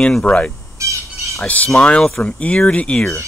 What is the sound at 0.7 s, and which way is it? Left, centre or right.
Bird, right.